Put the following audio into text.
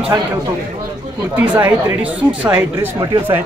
छान ठेवतो. कुर्तीज आहेत, रेडी सूट्स आहेत, ड्रेस मटेरियल्स आहेत.